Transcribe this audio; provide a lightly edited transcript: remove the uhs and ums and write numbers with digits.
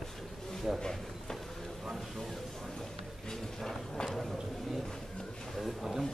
Siapa?